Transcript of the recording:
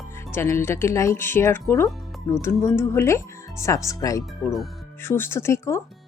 চ্যানেলটাকে like, share করো, নতুন বন্ধু হলে সাবস্ক্রাইব করো। সুস্থ থেকো।